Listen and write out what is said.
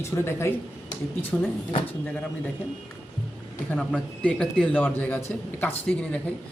পিছনে দেখাই, এই পিছন জায়গাটা আপনি দেখেন, এখানে আপনার একটা তেল দেওয়ার জায়গা আছে। কাছ থেকে নিয়ে দেখাই।